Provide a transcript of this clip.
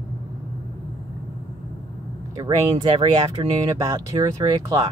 It rains every afternoon about 2 or 3 o'clock.